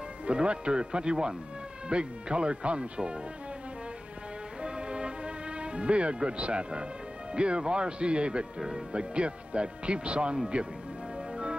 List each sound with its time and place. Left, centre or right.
0.3 s speech: right
4.6 s music: right
6.1 s speech: right
8.5 s speech: centre
8.9 s speech: right